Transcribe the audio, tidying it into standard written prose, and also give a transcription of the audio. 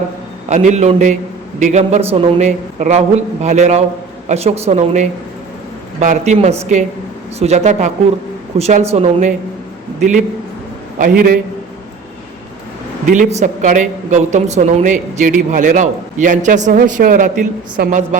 अनिल लोंढे, दिगंबर सोनवणे, राहुल भालेराव, अशोक सोनवणे, भारती मस्के, सुजाता ठाकूर, खुशाल Sonawane, Dilip Ahire, Dilip Sapkale, Gautam Sonawane, JD Bhalerao यांच्यासह शहरातील समाज.